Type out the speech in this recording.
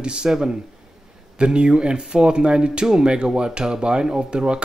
7. The new and fourth 92 megawatt turbine of the